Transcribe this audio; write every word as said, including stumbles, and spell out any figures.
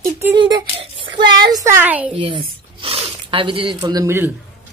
Eating the square side. Yes. I've eaten it from the middle.